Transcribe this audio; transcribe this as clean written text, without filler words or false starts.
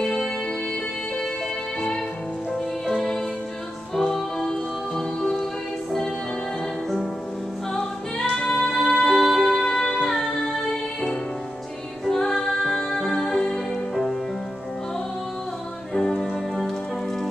The angels' voices, oh, night divine, oh, night.